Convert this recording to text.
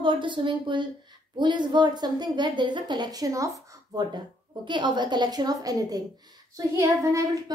About the swimming pool, pool is what? Something where there is a collection of water, okay, of a collection of anything. So here when I will